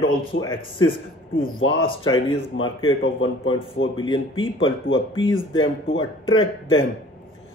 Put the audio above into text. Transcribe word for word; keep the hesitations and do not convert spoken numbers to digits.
Also access to vast Chinese market of one point four billion people, to appease them, to attract them.